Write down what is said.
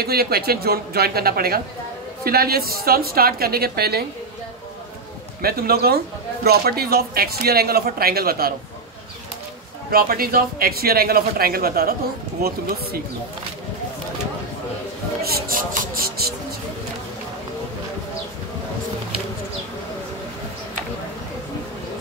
को ये question join करना पड़ेगा। फिलहाल ये सम स्टार्ट करने के पहले मैं तुम लोगों को properties of exterior angle of a triangle बता रहा हूँ। Properties of exterior angle of a triangle बता रहा हूँ, तो वो तुम लोग सीख लो।